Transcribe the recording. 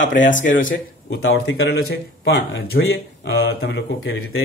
પ્રયાસ કર્યો છે, ઉતાવળથી કરેલો છે, પણ જોઈએ તમે લોકો કેવી રીતે.